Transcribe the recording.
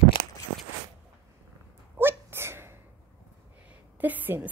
What? This seems